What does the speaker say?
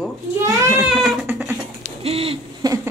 Yeah!